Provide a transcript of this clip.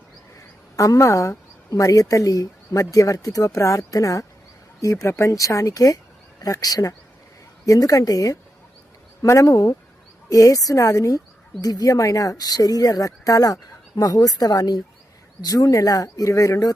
అమ్మ మరియతల్లి మధ్యవర్తిత్వ ప్రార్థన ఈ ప్రపంచానికే రక్షణ. ఎందుకంటే మనము యేసునాథుని దివ్యమైన శరీర రక్తాల మహోత్సవాన్ని జూన్ నెల 22వ.